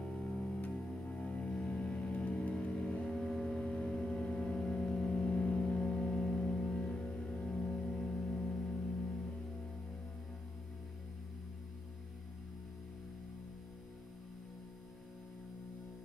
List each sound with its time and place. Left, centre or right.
0.0 s music: centre
3.0 s vehicle: centre